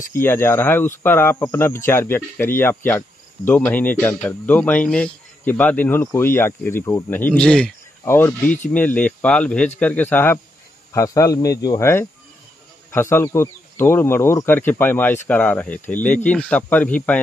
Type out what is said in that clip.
किया जा रहा है, उस पर आप अपना विचार व्यक्त करिए। आप क्या 2 महीने के अंदर, 2 महीने के बाद इन्होंने कोई रिपोर्ट नहीं दी और बीच में लेखपाल भेज करके साहब फसल में जो है फसल को तोड़ मरोड़ करके पैमाइश करा रहे थे, लेकिन तब पर भी।